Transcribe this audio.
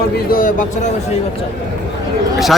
বাচ্চারা সেই বাচ্চা।